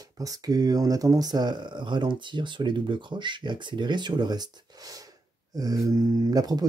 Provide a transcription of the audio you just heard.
Parce qu'on a tendance à ralentir sur les doubles croches et accélérer sur le reste. La